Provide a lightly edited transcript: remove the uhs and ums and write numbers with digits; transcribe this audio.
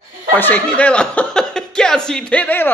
Poi sek ni dei lo. Kia si te dei lo.